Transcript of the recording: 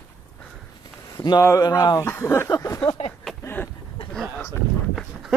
No, no.